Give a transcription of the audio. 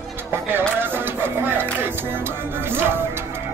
Ok, vamos allá con esto, vamos allá.